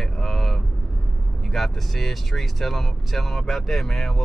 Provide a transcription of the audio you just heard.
You got the Sid Streetz. Tell them about that, man.